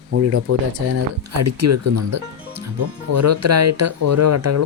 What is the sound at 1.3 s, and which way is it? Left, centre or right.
Speech, right.